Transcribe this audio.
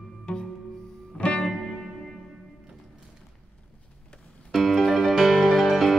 (no speech)